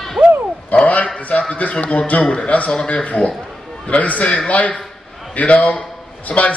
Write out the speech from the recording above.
All right? It's after this what we're going to do with it. That's all I'm here for. You know, they say in life, you know, somebody